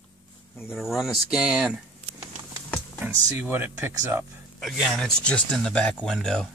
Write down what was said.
I'm going to run the scan and see what it picks up. Again, it's just in the back window.